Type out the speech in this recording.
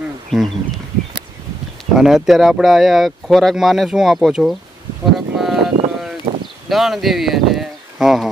અને અત્યારે આપણે અહીંયા ખોરાકમાં આને શું આપો છો? ખોરાકમાં તો દાણ દેવી અને. હા.